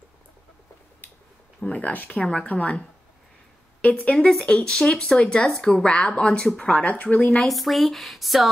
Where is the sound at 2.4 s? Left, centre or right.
Left.